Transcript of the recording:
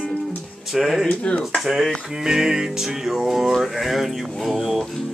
Take me to your annual.